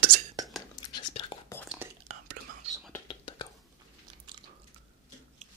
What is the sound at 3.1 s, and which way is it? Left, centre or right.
Whispering, centre.